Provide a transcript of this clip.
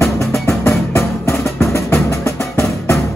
(no speech)